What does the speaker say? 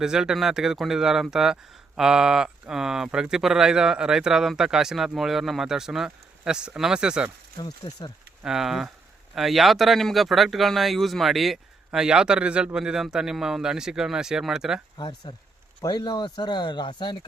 ರಿಸಲ್ಟನ್ನು ತೆಗೆದುಕೊಂಡಿದ್ದಾರಂತ ಪ್ರಗತಿಪರ ರೈತರಾದಂಥ ಕಾಶಿನಾಥ್ ಮೌಳಿಯವ್ರನ್ನ ಮಾತಾಡ್ಸೋಣ. ಎಸ್, ನಮಸ್ತೆ ಸರ್. ನಮಸ್ತೆ ಸರ್. ಯಾವ ಥರ ನಿಮ್ಗೆ ಪ್ರಾಡಕ್ಟ್ಗಳನ್ನ ಯೂಸ್ ಮಾಡಿ ಯಾವ ಥರ ರಿಸಲ್ಟ್ ಬಂದಿದೆ ಅಂತ ನಿಮ್ಮ ಒಂದು ಅನಿಸಿಕೆಗಳನ್ನ ಶೇರ್ ಮಾಡ್ತೀರಾ? ಹಾಂ ರೀ ಸರ್. ಪೈಲ್ ನಾವು ಸರ್ ರಾಸಾಯನಿಕ.